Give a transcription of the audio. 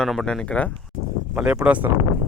అనమాట నేను ఇక్కడ. మళ్ళీ ఎప్పుడు వస్తాను.